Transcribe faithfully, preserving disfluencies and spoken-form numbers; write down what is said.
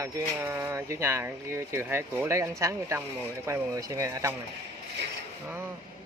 Chủ, chủ nhà trừ hai của lấy ánh sáng vô trong, mọi người quay mọi người xem ở trong này. Đó.